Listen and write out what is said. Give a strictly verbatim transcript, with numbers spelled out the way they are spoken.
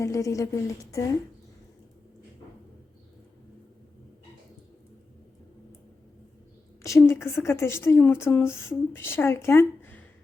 Elleriyle birlikte. Şimdi kısık ateşte yumurtamız pişerken.